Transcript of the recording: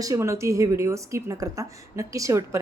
कसे बनवते हे व्हिडिओ स्किप न करता नक्की शेवटपर्यंत.